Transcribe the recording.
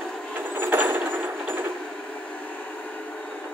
(no speech)